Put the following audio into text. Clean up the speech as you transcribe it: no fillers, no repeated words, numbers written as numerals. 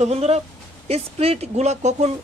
তো বন্ধুরা, স্প্রেগুলো কখন